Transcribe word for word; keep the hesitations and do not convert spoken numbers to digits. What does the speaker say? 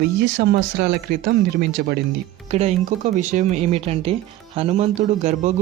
వెయ్యి సంవత్సరాల క్రితం నిర్మించబడింది. ఇక్కడ ఇంకొక విషయం ఏమిటంటే హనుమంతుడు గర్భగుడి.